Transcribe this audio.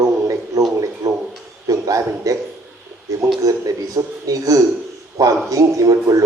ลงเล็กลงเล็กลงจนกลายเป็นเด็กที่มึงเกิดในที่สุดนี่คือความจริงที่มันบนโลก